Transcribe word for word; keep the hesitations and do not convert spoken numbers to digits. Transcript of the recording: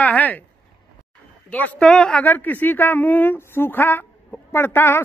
है। दोस्तों, अगर किसी का मुंह सूखा पड़ता हो।